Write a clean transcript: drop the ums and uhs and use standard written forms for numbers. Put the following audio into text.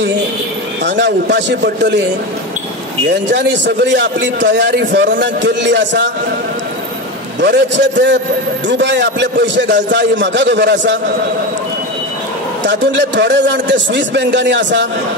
हांगा उपाशी पडटली. हेंच्यांनी सगळी आपली तयारी फॉरेनाक केल्ली आसा. बरेचशे ते दुबाय आपले पयशे घालता ही म्हाका खबर आसा. तातूंतले थोडे जाण ते स्वीस बँकांनी आसा.